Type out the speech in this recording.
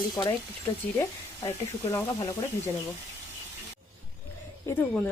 কড়াই কিছুটা জিরে আর একটা শুকনো লঙ্কা ভালো করে ভেজে নেব। এই তো বন্ধুরা।